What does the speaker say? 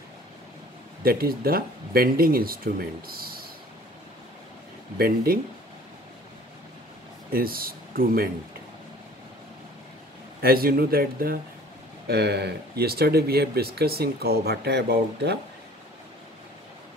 That is the bending instruments. Bending instrument. As you know that the yesterday we have discussed in Kaubhata about the